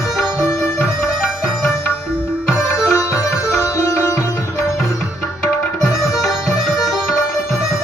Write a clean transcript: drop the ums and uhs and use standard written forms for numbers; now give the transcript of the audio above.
(no speech)